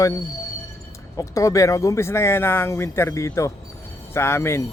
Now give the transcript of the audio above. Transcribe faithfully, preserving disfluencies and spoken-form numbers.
October, mag-umpisa na ngayon ang winter dito sa amin.